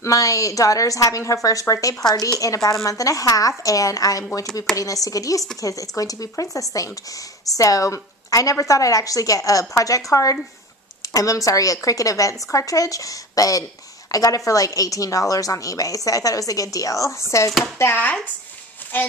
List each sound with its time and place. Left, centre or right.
0.0 s a woman's voice: left
2.3 s a woman's voice: left
17.9 s speech: left
18.9 s a child's voice: left